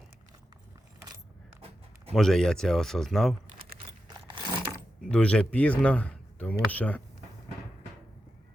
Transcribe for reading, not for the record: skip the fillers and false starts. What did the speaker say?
Може, я це осознав дуже пізно, тому що.